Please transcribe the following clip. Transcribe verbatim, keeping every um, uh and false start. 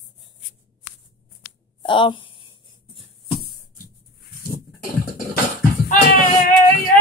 Um.